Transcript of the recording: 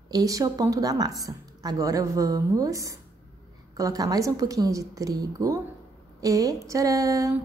Este é o ponto da massa. Agora vamos colocar mais um pouquinho de trigo e tcharam!